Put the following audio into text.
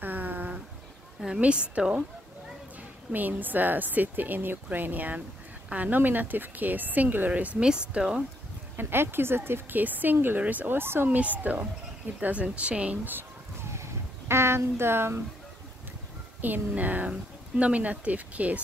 Misto means city in Ukrainian. Nominative case singular is misto, and accusative case singular is also misto. It doesn't change. And in nominative case